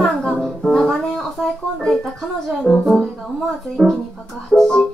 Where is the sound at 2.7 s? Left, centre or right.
Centre.